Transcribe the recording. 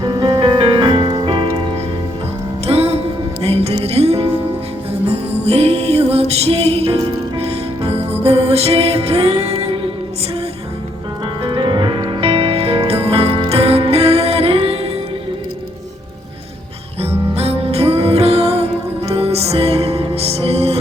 어떤 날들은 아무 이유 없이 보고 싶은 사람, 또 어떤 날은 바람만 불어도 쓸쓸.